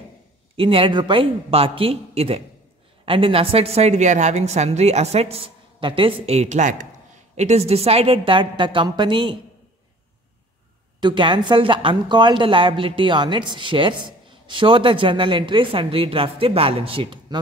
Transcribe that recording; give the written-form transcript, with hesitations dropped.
ಇನ್ನು 2 ರೂಪಾಯಿ ಬಾಕಿ ಇದೆ. And in asset side we are having sundry assets, that is 8 lakh. It is decided that the company to cancel the uncalled liability on its shares, show the journal entries and redraft the balance sheet. Now